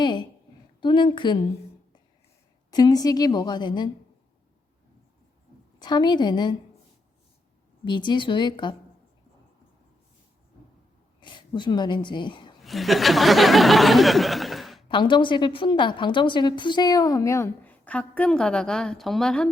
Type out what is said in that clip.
또는 근 등식이 뭐가 되는? 참이 되는 미지수의 값. 무슨 말인지. 방정식을 푼다. 방정식을 푸세요 하면 가끔 가다가 정말 한